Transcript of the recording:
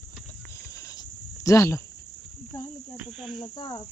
झालं. झालं की आता त्यांना.